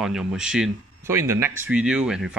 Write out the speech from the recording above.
On your machine. So in the next video, when we